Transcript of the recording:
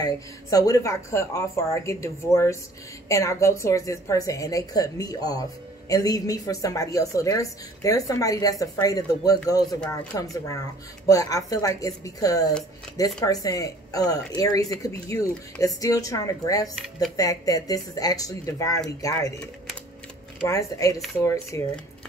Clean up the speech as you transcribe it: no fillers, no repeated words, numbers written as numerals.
So what if I cut off or I get divorced and I go towards this person and they cut me off and leave me for somebody else? So there's somebody that's afraid of the what goes around comes around. But I feel like it's because this person, Aries, it could be you, is still trying to grasp the fact that this is actually divinely guided. Why is the Eight of Swords here?